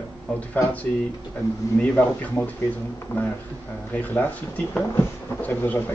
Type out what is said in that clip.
Motivatie en de manier waarop je gemotiveerd wordt naar regulatietype. Ze hebben dus ook.